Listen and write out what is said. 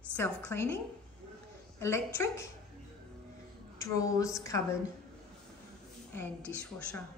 Self-cleaning, electric, drawers, cupboard, and dishwasher.